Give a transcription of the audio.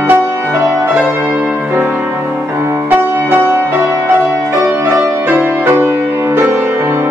(no speech)